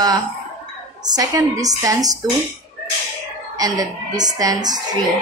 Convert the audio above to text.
Second distance 2 and the distance 3.